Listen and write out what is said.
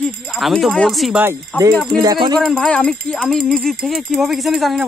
আমি তো বলছি ভাই, তুমি দেখো করেন ভাই, আমি নিজে থেকে কিভাবে কিছু আমি জানি না।